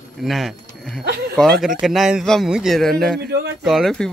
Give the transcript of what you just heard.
နကိးကနၣ်သီၣ်မုၢ်က့ၤဒီး ကိးလၢဖံ